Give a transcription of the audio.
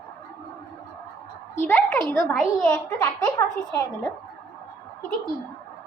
কিবার খাইলো ভাই, একটা চারটাই খাওয়া শেষ হয়ে গেল। এটা কি?